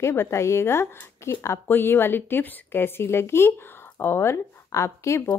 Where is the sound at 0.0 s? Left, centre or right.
Left.